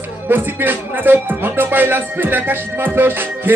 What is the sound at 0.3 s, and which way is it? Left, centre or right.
Music, right.